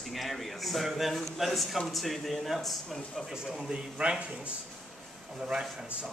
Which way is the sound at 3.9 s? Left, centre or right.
Right.